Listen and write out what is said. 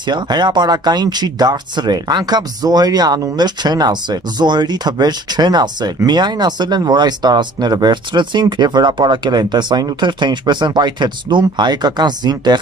հրապարակային չի դարձրել։ Անգամ զոհերի անուններ չեն ասել, զոհերի թվեր չեն ասել։ Միայն ասել են, որ այս տարածքները վերցրեցինք եւ հրապարակել են տեսանյութեր, թե ինչպես են պայթեցնում հայկական.